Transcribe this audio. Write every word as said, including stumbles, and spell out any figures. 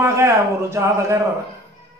ஒரு ஜாதகர்.